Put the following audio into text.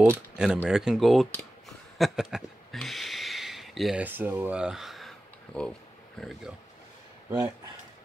And American gold. Yeah, so, whoa, there we go. Right.